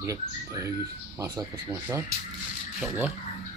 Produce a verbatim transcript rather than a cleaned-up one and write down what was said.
Dari masa ke semasa, insyaAllah.